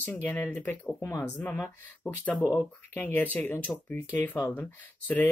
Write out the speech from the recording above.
Için genelde pek okumazdım ama bu kitabı okurken gerçekten çok büyük keyif aldım. Süreyya.